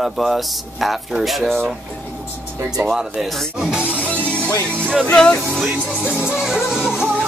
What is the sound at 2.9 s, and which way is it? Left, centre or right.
Music, centre.